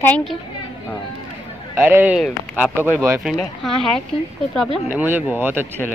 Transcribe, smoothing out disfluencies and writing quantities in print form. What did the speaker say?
Thank you. हाँ। अरे आपका कोई बॉयफ्रेंड है? हाँ है, क्यों, कोई प्रॉब्लम? नहीं, मुझे बहुत अच्छे।